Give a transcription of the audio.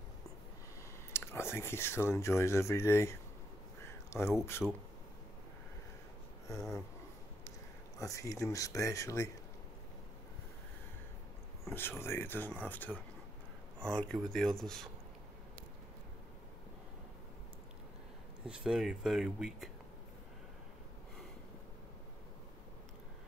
I think he still enjoys every day. I hope so. I feed him specially so that he doesn't have to argue with the others. He's very, very weak.